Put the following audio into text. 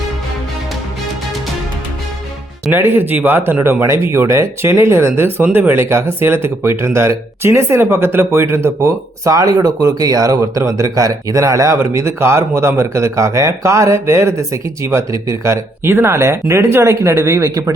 நடிகர் ஜீவா தன்னோட மனைவியோட சென்னையில இருந்து சொந்த வேலைக்காக சேலத்துக்கு போயிட்டு இருந்தாரு. சின்னசேலம் பக்கத்துல போயிட்டு இருந்தப்போ சாலையோட குறுக்கே யாரோ ஒருத்தர் வந்திருக்காரு. இதனால அவர் மீது கார் மோதாம இருக்கிறதுக்காக காரை வேற திசைக்கு ஜீவா திருப்பி இருக்காரு. இதனால நெடுஞ்சாலைக்கு நடுவே வைக்கப்பட்ட